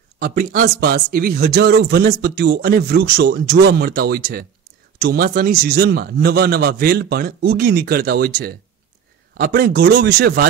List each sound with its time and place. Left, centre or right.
0.2 s speech: right
9.4 s speech: right